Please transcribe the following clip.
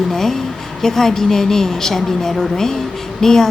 နယ်၊ရခိုင်ပြည်နယ်နှင့်ရှမ်းပြည်နယ်တို့တွင် နေရာ